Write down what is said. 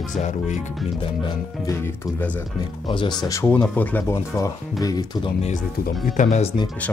Évzáróig mindenben végig tud vezetni. Az összes hónapot lebontva végig tudom nézni, tudom ütemezni, és